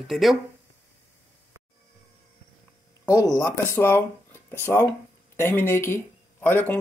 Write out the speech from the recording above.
Entendeu? Olá, pessoal. Pessoal, terminei aqui. Olha como